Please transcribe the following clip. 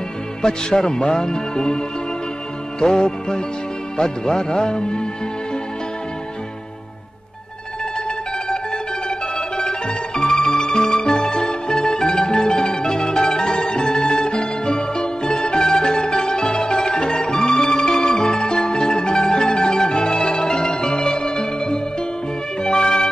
Под шарманку топать по дворам.